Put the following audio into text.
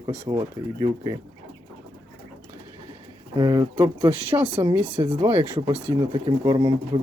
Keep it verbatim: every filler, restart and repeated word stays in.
Кислоти і білки. Е, Тобто з часом місяць-два, якщо постійно таким кормом.